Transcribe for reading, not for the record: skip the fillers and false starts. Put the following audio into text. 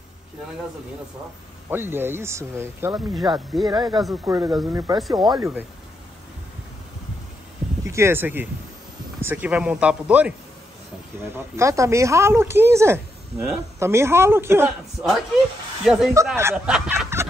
Tirando a gasolina só. Olha isso, velho. Aquela mijadeira. Olha a cor da gasolina. Parece óleo, velho. O que que é esse aqui? Esse aqui vai montar pro Dori? Isso aqui vai pra pista. Cara, tá meio ralo aqui, hein, Zé? Hã? Tá meio ralo aqui, ó. Só aqui. E essa entrada?